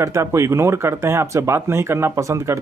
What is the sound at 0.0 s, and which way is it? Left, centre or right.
Speech, right.